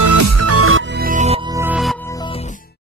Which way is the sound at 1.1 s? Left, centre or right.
Centre.